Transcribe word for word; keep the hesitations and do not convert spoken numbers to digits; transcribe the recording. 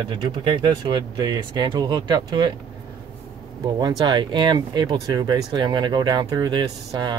To duplicate this with the scan tool hooked up to it. But once I am able to, basically I'm going to go down through this. Uh,